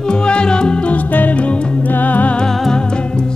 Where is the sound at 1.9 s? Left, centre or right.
Left.